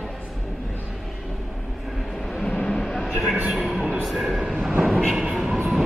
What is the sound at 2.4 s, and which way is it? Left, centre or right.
Vehicle, centre.